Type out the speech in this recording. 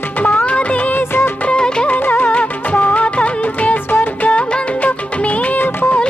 మా దేశ ప్రజల స్వాతంత్ర్య స్వర్గమందు మేల్కొ.